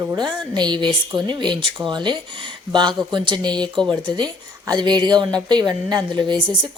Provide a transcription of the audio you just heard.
కూడా నెయ్యి వేసుకొని వేయించుకోవాలి. బాగా కొంచెం నెయ్యి ఎక్కువ పడుతుంది. అది వేడిగా ఉన్నప్పుడు ఇవన్నీ అందులో వేసేసి.